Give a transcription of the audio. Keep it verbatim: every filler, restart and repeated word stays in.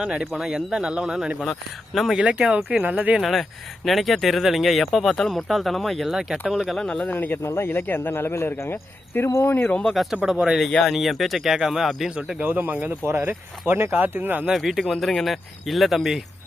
நினைப்பானா, எந்த நல்லவனா நினைப்பானா? நம்ம இலக்கியாவுக்கு நல்லதே நினை நினைக்க தெரியுதில்லைங்க. எப்போ பார்த்தாலும் முட்டாள்தனமாக எல்லா கெட்டவங்களுக்கெல்லாம் நல்லது நினைக்கிறதுனால தான் இலக்கியா எந்த நிலமையில இருக்காங்க. திரும்பவும் நீ ரொம்ப கஷ்டப்பட போற இலக்கியா, நீ என் பேச்சை கேட்காம அப்படின்னு சொல்லிட்டு கௌதம் அங்கேருந்து போறாரு. உடனே கார்த்தி அண்ணா வீட்டுக்கு வந்துருங்கண்ணே. இல்லை தம்பி.